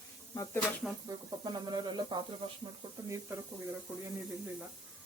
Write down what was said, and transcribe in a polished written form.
ಮತ್ತೆ ವಾಶ್ ಮಾಡ್ಕೋಬೇಕು. ಪಾಪ ನಮ್ಮ ಮನೆಯವರೆಲ್ಲ ಪಾತ್ರೆ ವಾಶ್ ಮಾಡಿಕೊಟ್ಟು ನೀರು ತರಕ್ಕೆ ಹೋಗಿದ್ದಾರೆ, ಕುಡಿಯೋ ನೀರು ಇರಲಿಲ್ಲ.